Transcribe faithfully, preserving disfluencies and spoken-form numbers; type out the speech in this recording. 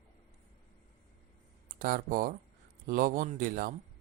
তারপর লবণ দিলাম।